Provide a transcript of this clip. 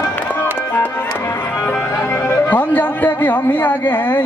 हम जानते हैं कि हम ही आगे हैं।